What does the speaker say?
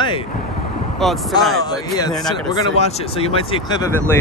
Well, it's tonight, but they're not gonna see. We're gonna watch it, so you might see a clip of it later.